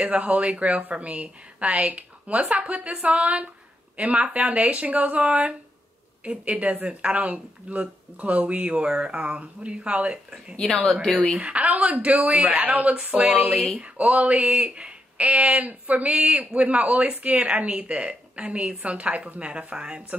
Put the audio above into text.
Is a holy grail for me. Like, once I put this on and my foundation goes on, it doesn't, I don't look glowy or what do you call it? You don't look dewy. I don't look dewy. Right. I don't look sweaty. Oily. And for me, with my oily skin, I need that. I need some type of mattifying. So